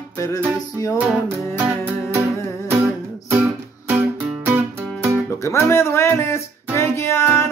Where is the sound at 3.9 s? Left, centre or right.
Right.